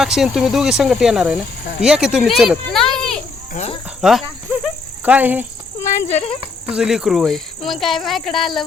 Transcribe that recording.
साक्षी आणि तुम्ही दोघी संगत येणार आहे ना? या की तुम्ही चलत. नाही. हा, काय हे? मांजर. तुझं लेकरू आहे. मग काय, माझ्याकडे आलं.